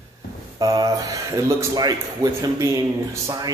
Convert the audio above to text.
It looks like with him being signed